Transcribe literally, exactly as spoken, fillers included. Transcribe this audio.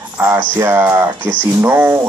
Hacia que si no